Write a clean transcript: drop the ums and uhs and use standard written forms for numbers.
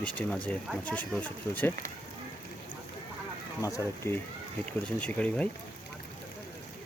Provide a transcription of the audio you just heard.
বৃষ্টির মাঝে মৎস্য শিকার উৎসব চলছে। মাছ আর একটি হিট করেছেন শিকারী ভাই।